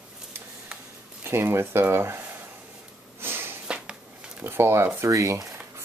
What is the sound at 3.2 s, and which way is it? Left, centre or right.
Snort, right.